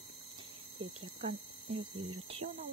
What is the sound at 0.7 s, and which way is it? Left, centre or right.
Speech, right.